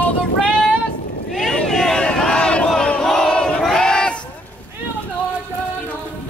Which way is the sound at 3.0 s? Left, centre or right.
Centre.